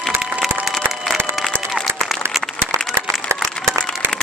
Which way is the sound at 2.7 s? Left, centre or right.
Right.